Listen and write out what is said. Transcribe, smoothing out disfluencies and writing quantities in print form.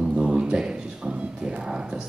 I tecnici, con Biccherata,